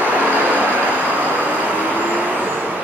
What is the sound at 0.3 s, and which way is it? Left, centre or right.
Vehicle, right.